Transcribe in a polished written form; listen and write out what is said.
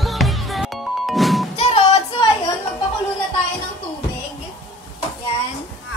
Charot! So ayun, magpakulo na tayo ng tubig. Yan.